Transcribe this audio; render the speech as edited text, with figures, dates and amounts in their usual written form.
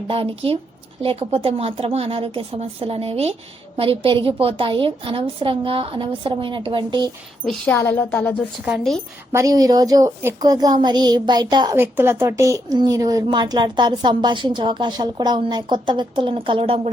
పడ్డానికి, లేకపోతే మాత్రము అనారోగ్య సమస్యలు అనేవి మరి పెరిగిపోతాయి. అనవసరంగా అనవసరమైనటువంటి విషయాలలో తలదూర్చకండి. మరియు ఈరోజు ఎక్కువగా మరి బయట వ్యక్తులతోటి మీరు మాట్లాడతారు, సంభాషించే అవకాశాలు కూడా ఉన్నాయి. కొత్త వ్యక్తులను కలవడం కూడా.